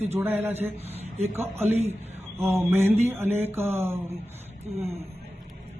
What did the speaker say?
જોડાયેલા છે. એક અલી મહેંદી અને એક.